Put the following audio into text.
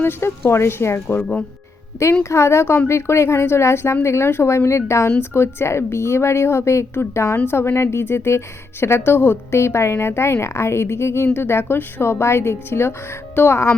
সাথে পরে শেয়ার করব। দেন খাওয়া দাওয়া কমপ্লিট করে এখানে চলে আসলাম। দেখলাম সবাই মিলে ডান্স করছে, আর বিয়ে বাড়ি হবে, একটু ডান্স হবে না ডিজেতে, সেটা তো হতেই পারে না, তাই না? আর এদিকে কিন্তু দেখো সবাই দেখছিল। তো।